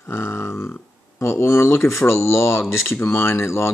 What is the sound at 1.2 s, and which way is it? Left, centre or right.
Speech, left.